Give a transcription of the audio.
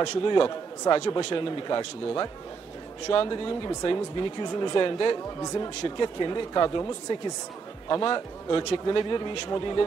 Karşılığı yok. Sadece başarının bir karşılığı var. Şu anda dediğim gibi sayımız 1200'ün üzerinde. Bizim şirket kendi kadromuz 8. Ama ölçeklenebilir bir iş modeliyle.